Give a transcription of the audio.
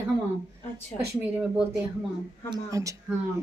हमाम। अच्छा। कश्मीरी में बोलते हैं हमाम। हमाम। अच्छा। हाँ।